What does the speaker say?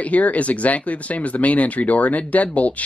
Here is exactly the same as the main entry door, and it deadbolts